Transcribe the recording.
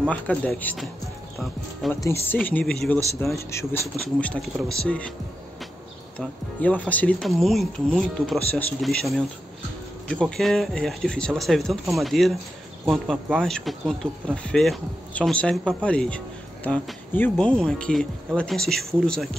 Marca Dexter, tá? Ela tem 6 níveis de velocidade, deixa eu ver se eu consigo mostrar aqui para vocês, tá? E ela facilita muito, muito o processo de lixamento de qualquer artifício. Ela serve tanto para madeira, quanto para plástico, quanto para ferro, só não serve para parede, tá? E o bom é que ela tem esses furos aqui.